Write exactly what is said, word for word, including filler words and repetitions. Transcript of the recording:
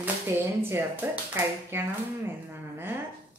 തേൻ ചേർത്ത് കഴിക്കണം എന്നാണ്.